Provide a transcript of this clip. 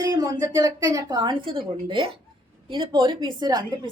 ഈ മൊഞ്ചത്തികളൊക്കെ ഞാൻ കാണിച്ചത് കൊണ്ട് ഇതിപ്പോ ഒരു പീസ് രണ്ട് പീസ്.